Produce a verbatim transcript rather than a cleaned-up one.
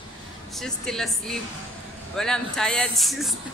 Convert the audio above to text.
She's still asleep. When I'm tired, she's